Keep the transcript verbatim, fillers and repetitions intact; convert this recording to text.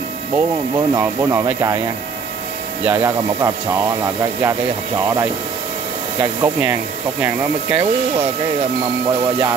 Bố bố nồi bố nồi máy cày nha. Và ra một cái hộp sọ là ra, ra cái hộp sọ ở đây, ra cái cốt ngang, cốt ngang nó mới kéo cái mâm da.